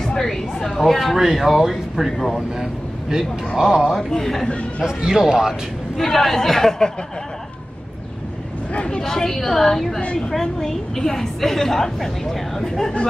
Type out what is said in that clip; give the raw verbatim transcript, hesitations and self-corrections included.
Three, so yeah. Oh, three. Oh, he's pretty grown, man. Big dog. Yeah. Must eat a lot. He does, yeah. He does eat a lot. You're very friendly. Yes. Dog friendly town.